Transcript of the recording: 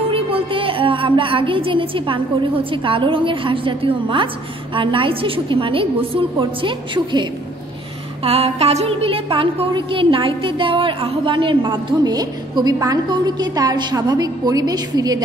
বলতে আমরা আগেই জেনেছি পানকৌড়ি হচ্ছে কালো রঙের হাঁস জাতীয় মাছ, আর নাইছে সুখে মানে গোসল করছে সুখে। কাজল বিলে পানকৌড়িকে নাইতে দেওয়ার আহ্বানের মাধ্যমে কবি পানকৌড়িকে তার স্বাভাবিক পরিবেশ ফিরিয়ে।